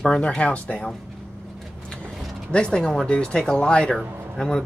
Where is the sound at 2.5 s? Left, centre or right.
Centre.